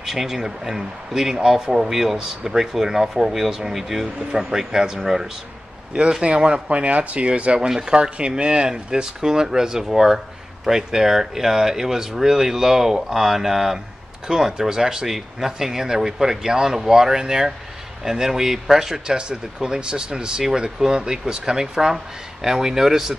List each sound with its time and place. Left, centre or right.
0.0 s speech: centre
6.2 s speech: right
6.8 s speech: right; by 18.9 s centre
19.0 s speech: right